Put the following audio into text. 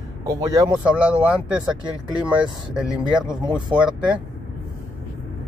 Como ya hemos hablado antes, aquí el clima es, el invierno es muy fuerte.